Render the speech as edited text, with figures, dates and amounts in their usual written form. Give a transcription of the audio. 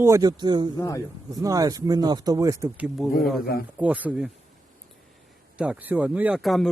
Володю ти Знаю. Знаєш, ми на автовиставці були разом в Косові. Так, все, ну я камеру.